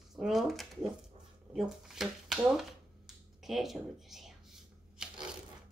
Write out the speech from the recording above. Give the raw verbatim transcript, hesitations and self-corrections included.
그리고 요, 요쪽도 이렇게 접어주세요.